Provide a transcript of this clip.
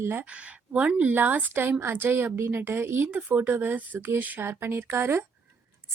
இல்லை, one last time Ajay அப்படின்னுட்டு இந்த ஃபோட்டோவை சுகேஷ் ஷேர் பண்ணியிருக்காரு.